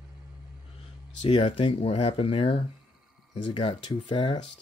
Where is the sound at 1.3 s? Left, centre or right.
Left.